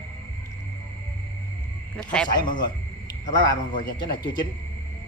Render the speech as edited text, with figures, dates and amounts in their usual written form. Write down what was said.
Hết sảy mọi người. Bye bye mọi người nha, cái này chưa chín.